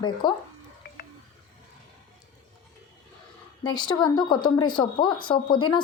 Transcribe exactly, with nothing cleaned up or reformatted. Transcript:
ಬೇಕು. ನೆಕ್ಸ್ಟ್ ಬಂದು ಕೊತ್ತಂಬರಿ ಸೊಪ್ಪು. ಸೊ ಪುದೀನ.